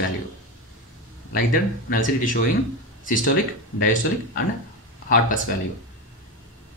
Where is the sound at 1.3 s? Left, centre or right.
Left.